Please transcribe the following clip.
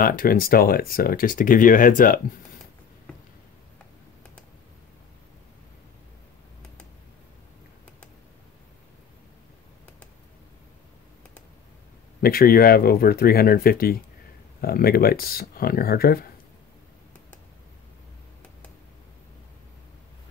Not to install it, so just to give you a heads up. Make sure you have over 350 megabytes on your hard drive.